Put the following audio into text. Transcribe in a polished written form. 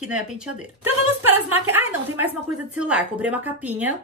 Que não é a penteadeira. Então vamos para as maquiagens. Ai, não, tem mais uma coisa de celular. Comprei uma capinha.